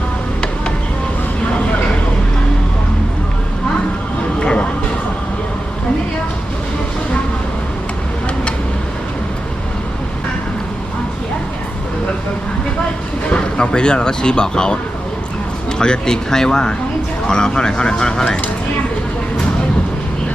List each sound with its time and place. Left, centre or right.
4.4 s music: left
13.3 s speech: left
15.8 s speech: centre